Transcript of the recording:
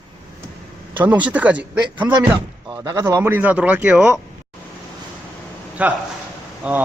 전동 시트까지. 네, 감사합니다. 나가서 마무리 인사하도록 할게요. 자,